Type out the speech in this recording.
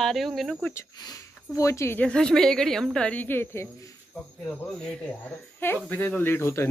आ रहे होंगे ना कुछ, वो चीज़ है। सच में एक घड़ी हम डर ही गए थे। लेट है यार, फिर तो लेट होता है।